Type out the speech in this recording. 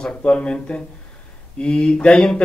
Actualmente. Y de ahí empezó.